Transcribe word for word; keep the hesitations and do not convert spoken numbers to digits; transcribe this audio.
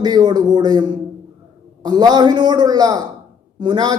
യോടുകൂടെയും അള്ളാഹുവിനോടുള്ള മുനാ.